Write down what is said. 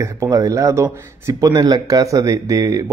Se ponga de lado. Si pones la casa de